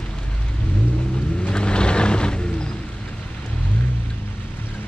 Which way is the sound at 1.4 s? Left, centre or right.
Left.